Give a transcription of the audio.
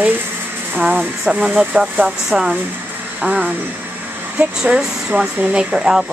Someone that dropped off some pictures. She wants me to make her album.